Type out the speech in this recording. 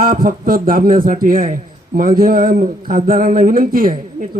फक्त दाबण्यासाठी आहे. माझ्या खासदारांना विनंती आहे. मी.